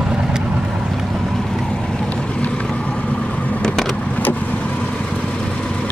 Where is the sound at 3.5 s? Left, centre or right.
Centre.